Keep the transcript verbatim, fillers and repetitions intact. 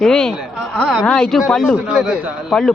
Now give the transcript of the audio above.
ఏమి? ఆ, ఇటు పళ్ళు పళ్ళు.